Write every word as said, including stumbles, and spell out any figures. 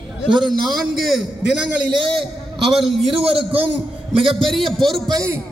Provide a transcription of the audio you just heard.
ஒரு நான்கு தினங்களிலே அவர்கள் இருவருக்கும் மிகப்பெரிய பொறுப்பை.